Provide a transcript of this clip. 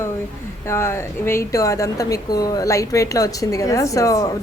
Wait అదంతా మీకు light వెయిట్లో వచ్చింది కదా, సో.